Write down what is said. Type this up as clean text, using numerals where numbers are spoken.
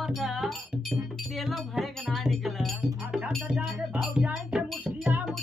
तेलो भरे के ना निकला। अच्छा तो जाके भौजाई के मुस्किया।